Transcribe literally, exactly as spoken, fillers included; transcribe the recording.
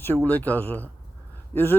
U lekarza. Jeżeli